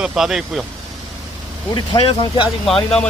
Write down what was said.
다 돼 있고요. 우리 타이어 상태 아직 많이 남아.